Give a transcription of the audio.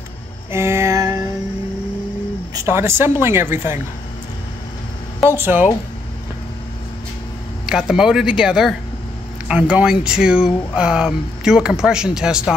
And start assembling everything. Also, got the motor together. I'm going to do a compression test on.